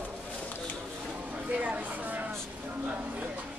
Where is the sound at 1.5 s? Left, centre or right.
Right.